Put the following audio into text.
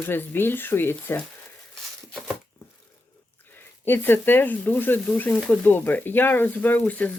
Вже збільшується. І це теж дуже-дуженько добре. Я розберуся.